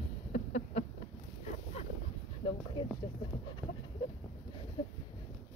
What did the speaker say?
너무 크게 주셨어.